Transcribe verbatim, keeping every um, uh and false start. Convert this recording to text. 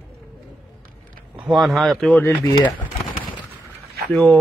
اخوان هاي طيور للبيع، طيور.